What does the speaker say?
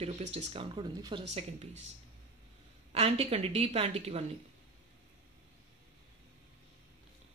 Rupees discount కూడా ఉంది for the second piece. Antique అండి, డీప్ యాంటిక్ ఇవన్నీ.